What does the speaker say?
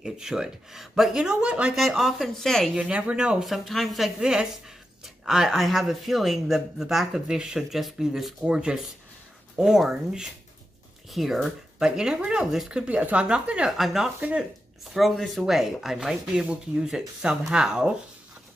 It should. But you know what? Like I often say, you never know. Sometimes like this, I have a feeling the back of this should just be this gorgeous orange here. But you never know. This could be, so I'm not gonna throw this away. I might be able to use it somehow.